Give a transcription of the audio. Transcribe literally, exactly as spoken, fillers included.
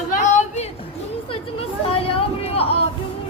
Abi bunun saçına salya vuruyor, abi.